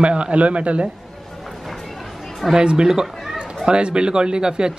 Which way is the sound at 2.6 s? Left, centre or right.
Right.